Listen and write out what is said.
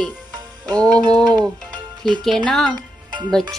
ओहो, ठीक है ना बच्चों?